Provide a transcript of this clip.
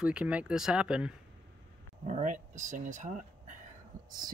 We can make this happen. Alright, this thing is hot. Let's see.